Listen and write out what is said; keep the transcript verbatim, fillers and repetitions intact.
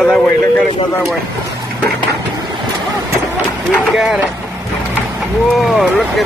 That way, look at it go that way. We got it. Whoa, look at